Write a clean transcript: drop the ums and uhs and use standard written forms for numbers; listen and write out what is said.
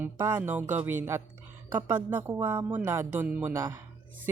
Paano gawin at kapag nakuha mo na, doon mo na.